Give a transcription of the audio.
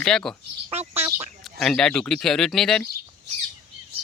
બટાકો અને દાળ ઢોકળી ફેવરેટ નહીં તારી?